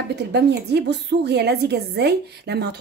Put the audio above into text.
حبه الباميه دي بصوا هي لزجه إزاي لما.